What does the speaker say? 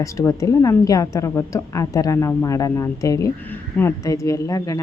ಅಷ್ಟು ಗೊತ್ತಿಲ್ಲ, ನಮ್ಗೆ ಯಾವ ಥರ ಗೊತ್ತೋ ಆ ಥರ ನಾವು ಮಾಡೋಣ ಅಂತೇಳಿ ಮಾಡ್ತಾಯಿದ್ವಿ. ಎಲ್ಲ.